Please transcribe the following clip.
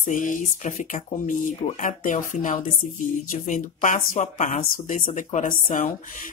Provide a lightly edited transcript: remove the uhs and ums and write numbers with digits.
Vocês para ficar comigo até o final desse vídeo, vendo passo a passo dessa decoração.